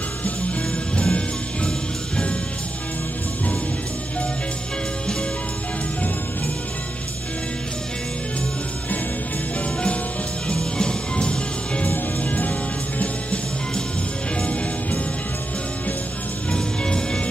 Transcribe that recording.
(no speech)